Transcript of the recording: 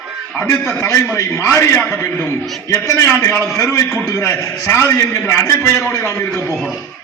அடுத்த தலைமுறை மாறியாக வேண்டும். எத்தனை ஆண்டு காலம் தெருவை கூட்டுகிற சாதி என்கின்ற அடைப்பெயரோடு நாம் இருக்க போகிறோம்?